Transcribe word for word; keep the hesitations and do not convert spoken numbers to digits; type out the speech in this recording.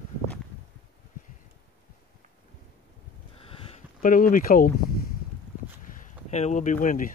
But it will be cold and it will be windy.